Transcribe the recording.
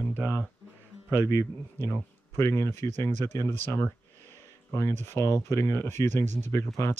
And probably be, you know, putting in a few things at the end of the summer, going into fall, putting a few things into bigger pots.